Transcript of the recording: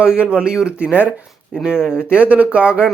வலியுறுத்தினர். தேர்தலுக்காக.